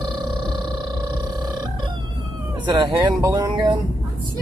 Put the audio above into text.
Is it a hand balloon gun?